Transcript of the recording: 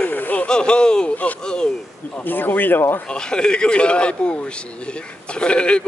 哦哦哦哦哦！你是故意的吗？哦，你是故意的吗？吹不熄，吹。